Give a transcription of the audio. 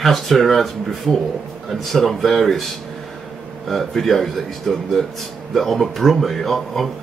Has turned around to me before and said on various videos that he's done that I'm a Brummie.